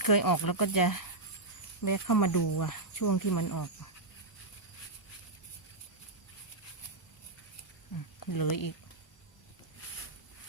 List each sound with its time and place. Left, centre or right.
0.0 s speech: left
8.2 s speech: left